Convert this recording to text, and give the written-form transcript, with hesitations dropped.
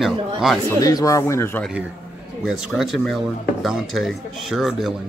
All right, so these were our winners right here. We had Scratchy Mellon, Dante, Cheryl Dillon,